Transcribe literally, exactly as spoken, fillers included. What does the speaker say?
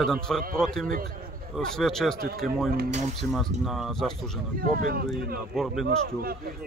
Jedan tvrd protivnik, sve čestitke mojim momcima na zasluženoj pobedi, na borbenošću.